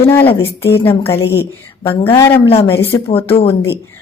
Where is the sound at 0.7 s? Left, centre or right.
Centre.